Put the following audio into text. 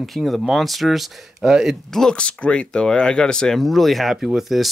King of the Monsters. It looks great, though. I gotta say, I'm really happy with this.